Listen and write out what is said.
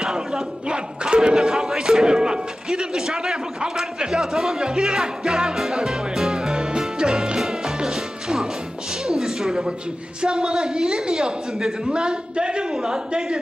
Ulan kahvemde kavga istemiyorum lan. Gidin dışarıda yapın kavganızı. Ya tamam ya. Gidin lan. Gel. Gel. Şimdi söyle bakayım. Sen bana hile mi yaptın dedin lan? Dedim ulan dedim.